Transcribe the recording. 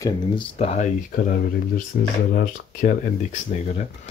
Kendiniz daha iyi karar verebilirsiniz zarar kar endeksine göre.